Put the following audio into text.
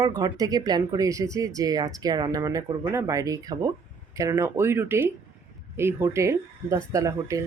ঘর থেকে প্ল্যান করে এসেছি যে আজকে আর রান্নাবান্না করবো না, বাইরেই খাবো, কেননা ওই রুটেই এই হোটেল, দশতলা হোটেল।